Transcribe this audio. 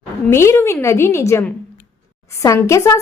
మీరు విన్నది నిజం. సంఖ్యాశాస్త్రం.